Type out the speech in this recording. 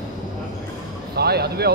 சாய் அதுவே.